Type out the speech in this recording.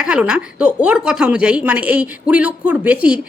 দেখালো না। তো ওর কথা অনুযায়ী, মানে এই 20 লক্ষর বেচির।